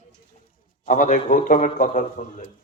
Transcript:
আমাদের গৌতমের কথা শুনলেন।